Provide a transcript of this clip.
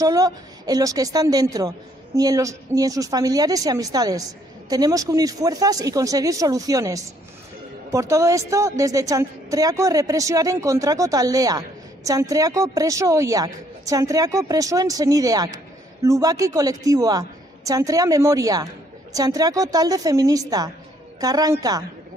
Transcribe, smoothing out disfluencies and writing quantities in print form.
Solo en los que están dentro, ni en sus familiares y amistades. Tenemos que unir fuerzas y conseguir soluciones. Por todo esto, desde Txantreako errepresioaren kontrako taldea, Txantreako preso ohiak, Txantreako presoen senideak, Lubaki kolektiboa, Txantrea Memoria, Txantreako talde feminista, Karranka,